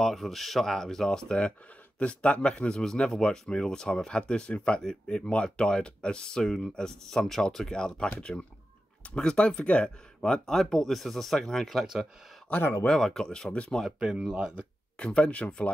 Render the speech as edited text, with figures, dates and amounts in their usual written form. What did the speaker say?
Sparks would have shot out of his arse there. That mechanism has never worked for me all the time I've had this. In fact, it might have died as soon as some child took it out of the packaging. Because don't forget, right, I bought this as a second-hand collector. I don't know where I got this from. This might have been like the convention for like